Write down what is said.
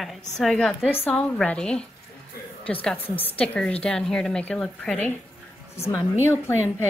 Alright, so I got this all ready. Just got some stickers down here to make it look pretty. This is my meal plan page.